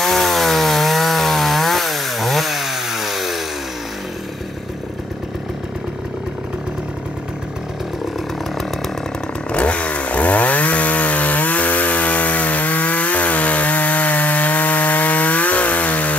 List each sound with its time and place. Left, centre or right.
0.0 s chainsaw: centre
9.5 s chainsaw: left